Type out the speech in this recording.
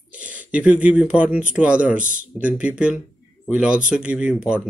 If you give importance to others, then people will also give you importance.